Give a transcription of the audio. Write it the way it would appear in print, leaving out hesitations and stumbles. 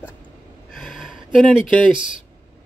In any case,